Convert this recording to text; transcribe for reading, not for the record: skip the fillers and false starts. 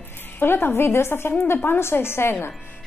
Όλα τα βίντεο θα φτιάχνονται πάνω σε εσένα.